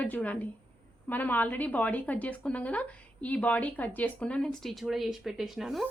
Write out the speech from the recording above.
చూడండి, మనం already body cut చేసుకున్నాం కదా, ఈ బాడీ కట్ చేసుకున్నా నేను స్టిచ్ కూడా చేసి పెట్టేసినాను.